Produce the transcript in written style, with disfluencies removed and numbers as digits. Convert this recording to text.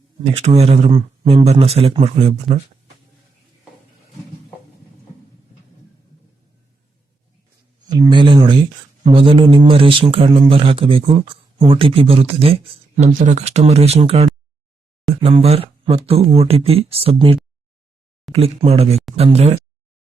Next ಯಾರಾದರೂ ಮೆಂಬರ್ನ select ಮಾಡ್ಕೊಳ್ಳಿ ಒಬ್ಬರನ್ನ. ಅಲ್ಲಿ ಮೇಲೆ ನೋಡಿ, ಮೊದಲು ನಿಮ್ಮ ration card number ಹಾಕಬೇಕು, OTP ಬರುತ್ತದೆ. ನಂತರ customer ration card number ಮತ್ತು OTP submit click ಮಾಡಬೇಕು. ಅಂದರೆ.